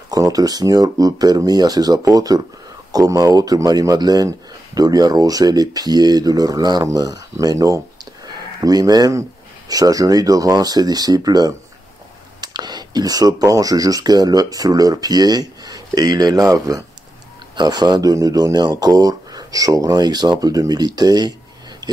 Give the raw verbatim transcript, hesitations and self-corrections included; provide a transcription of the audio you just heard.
Que notre Seigneur eût permis à ses apôtres, comme à autre Marie-Madeleine, de lui arroser les pieds de leurs larmes, mais non. Lui-même s'agenouille devant ses disciples. Il se penche jusqu'à le, sur leurs pieds et il les lave, afin de nous donner encore son grand exemple d'humilité.